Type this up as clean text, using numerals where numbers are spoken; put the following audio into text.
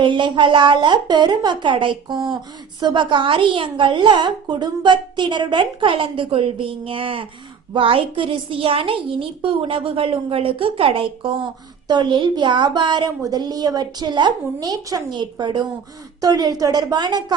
பிள்ளைகளால பெருமை கிடைக்கும். சுபகாரியங்கள்ல குடும்பத்தினருடன் கலந்து கொள்வீங்க. வாய்க்கு ருசியான இனிப்பு உணவுகள் உங்களுக்கு கிடைக்கும். தொழில் வியாபாரம் முதலியவற்றில் முன்னேற்றம் ஏற்படும். தொழில் தொடர்பான